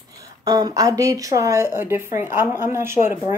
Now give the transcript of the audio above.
I did try a different, I'm not sure the brand.